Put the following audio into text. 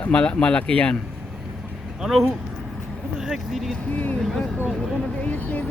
Malaki yan. I don't know who. What the heck is eating it? You're gonna be.